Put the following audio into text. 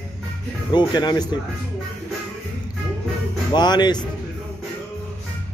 Ruke namjesti. 12.